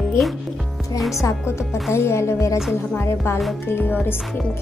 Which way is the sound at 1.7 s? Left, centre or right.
Left.